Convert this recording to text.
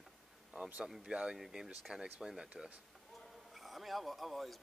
Something you value in your game, just kind of explain that to us. I mean, I've always